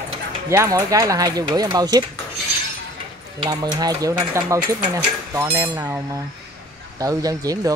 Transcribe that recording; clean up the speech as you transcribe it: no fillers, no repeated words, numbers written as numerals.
Giá mỗi cái là 2,5 triệu em bao ship, là 12 triệu 500 bao ship nha anh em. Còn anh em nào mà tự vận chuyển được.